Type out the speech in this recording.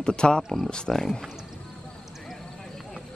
The top on this thing.